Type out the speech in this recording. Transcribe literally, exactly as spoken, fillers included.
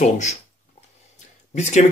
Olmuş. Biz kemik.